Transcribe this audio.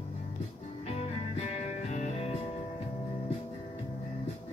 (no speech)